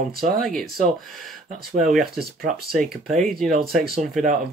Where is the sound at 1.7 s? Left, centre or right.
Centre.